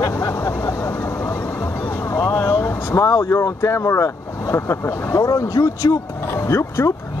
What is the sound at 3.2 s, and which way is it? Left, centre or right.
Speech, left.